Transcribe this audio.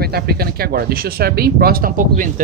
Vai estar aplicando aqui agora. Deixa eu só bem próximo, tá um pouco ventando.